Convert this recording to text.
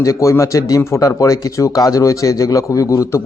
যে কই মাছের ডিম ফোটার পরে কিছু কাজ রয়েছে যেগুলো খুবই গুরুত্বপূর্ণ।